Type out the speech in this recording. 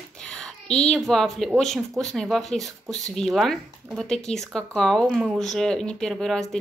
И вафли. Очень вкусные вафли из Вкусвилла. Вот такие с какао. Мы уже не первый раз.